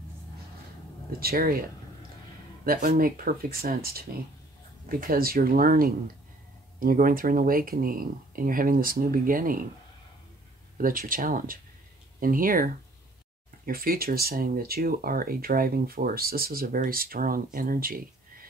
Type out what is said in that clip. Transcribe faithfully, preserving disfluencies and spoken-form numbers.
The Chariot. That would make perfect sense to me because you're learning and you're going through an awakening and you're having this new beginning. That's your challenge. And here, your future is saying that you are a driving force. This is a very strong energy.